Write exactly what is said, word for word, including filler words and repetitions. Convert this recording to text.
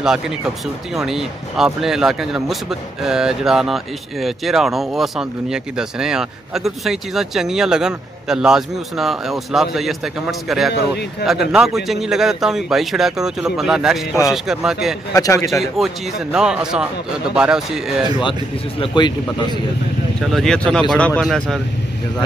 इलाके की खूबसूरती होनी, अपने इलाके जेह्ड़ा मुस्बत जेह्ड़ा ना चेहरा होना, ओह् असां दुनिया गी दस्सने आं। अगर तुसें एह् चीज़ां चंगियां लगन ते लाजमी उस ना हौसला अफजाई आस्तै कमेंट्स करेआ करो। अगर ना कोई चंगी लगे तां बी बाई छड़ेआ करो। चलो बंदा नैक्सट कोशिश करना कि अच्छा। वो चीज़ ना असां दोबारा उसी शुरुआत की, उसमें कोई नहीं पता सी। चलो जी, इतना बड़ा पन है सर।